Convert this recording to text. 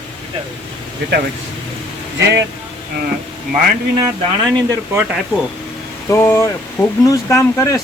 Vitavax જે માંડવીના દાણાની અંદર પટ આપ્યો તો ફૂગનું જ કામ કરે.